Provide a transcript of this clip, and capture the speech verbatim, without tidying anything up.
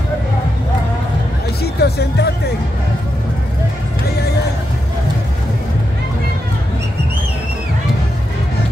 Aicito, sentate. Ay, ay, ay.